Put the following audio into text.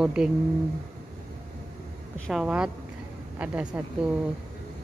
Boarding pesawat, ada satu.